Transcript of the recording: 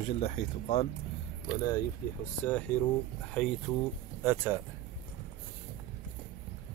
وجل حيث قال: ولا يفلح الساحر حيث أتى.